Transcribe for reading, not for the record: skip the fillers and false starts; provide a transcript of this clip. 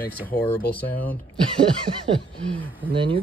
Makes a horrible sound. And then you're